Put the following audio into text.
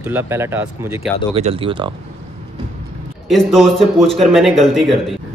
अब्दुल्ला, पहला टास्क मुझे क्या दोगे, जल्दी बताओ। इस दोस्त से पूछकर मैंने गलती कर दी।